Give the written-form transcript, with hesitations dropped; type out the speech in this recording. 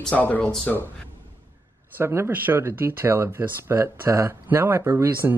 All their old soap. So I've never showed a detail of this, but now I have a reason.